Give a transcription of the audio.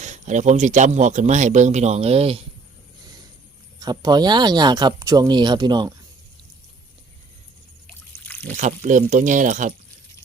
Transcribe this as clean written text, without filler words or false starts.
เดี๋ยวผมสิจับหัวขึ้นมาให้เบิ่งพี่น้องเอ้ย ครับ พอยากยากครับช่วงนี้ครับพี่น้อง นี่ครับ เริ่มตัวใหญ่แล้วครับ